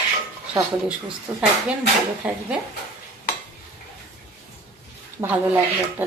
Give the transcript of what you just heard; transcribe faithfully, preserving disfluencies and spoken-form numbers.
সকলে সুস্থ থাকবেন, ভালো থাকবেন। ভালো লাগলে একটা।